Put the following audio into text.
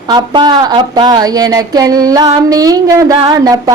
அப்பா அப்பா எனக்கெல்லாம் நீங்க தானப்பா.